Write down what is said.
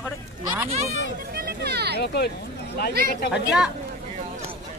अरे यहाँ नहीं। हट जा।